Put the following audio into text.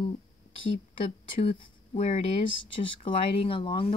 Keep the tooth where it is, just gliding along the